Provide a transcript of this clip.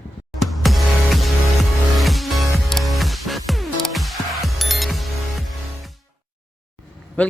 Well,